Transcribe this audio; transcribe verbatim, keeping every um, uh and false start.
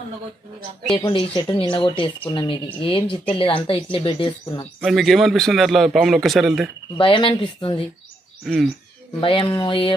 లేకుండా ఈ చెట్టు నిన్న కొట్టేసుకున్నాం. ఇది ఏం చిత్తలేదు, అంతా ఇట్లే బెడ్ వేసుకున్నాం. మరి మీకు ఏమనిపిస్తుంది అట్లా పాములు ఒక్కసారి వెళ్తే? భయం అనిపిస్తుంది. భయం. ఏ.